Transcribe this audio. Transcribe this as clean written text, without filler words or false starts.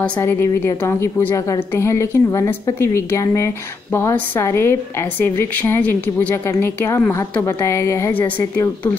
बहुत सारे देवी देवताओं की पूजा करते हैं, लेकिन वनस्पति विज्ञान में बहुत सारे ऐसे वृक्ष हैं जिनकी पूजा करने का महत्व बताया गया है, जैसे।